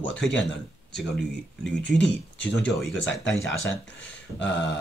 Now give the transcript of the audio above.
我推荐的这个旅居地，其中就有一个在丹霞山。